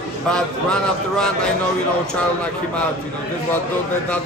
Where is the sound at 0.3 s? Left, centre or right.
Centre.